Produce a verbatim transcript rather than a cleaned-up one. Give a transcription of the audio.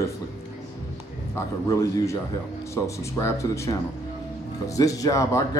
I could really use your help. So subscribe to the channel, because this job I got.